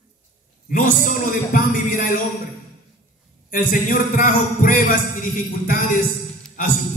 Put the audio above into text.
No solo de pan vivirá el hombre. El Señor trajo pruebas y dificultades a su